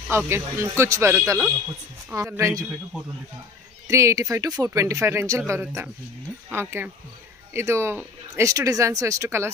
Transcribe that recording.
Okay, ಕುಚ್ ಬರುತ್ತಲ್ಲ? Range? 425. 385 to 425 ರೇಂಜಲ್ಲಿ ಬರುತ್ತೆ. ಓಕೆ, ಇದು ಎಷ್ಟು ಡಿಸೈನ್ಸು, ಎಷ್ಟು ಕಲರ್ಸ್?